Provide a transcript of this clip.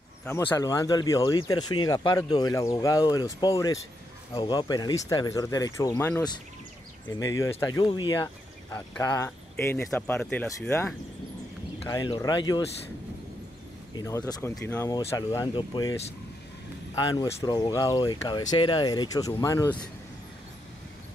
Estamos saludando al viejo Dieter Zúñiga Pardo, el abogado de los pobres, abogado penalista, defensor de derechos humanos, en medio de esta lluvia, acá en esta parte de la ciudad, caen los rayos y nosotros continuamos saludando pues a nuestro abogado de cabecera de derechos humanos.